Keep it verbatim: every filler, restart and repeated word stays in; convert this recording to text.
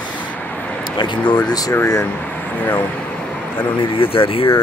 I can go to this area and, you know, I don't need to get that here.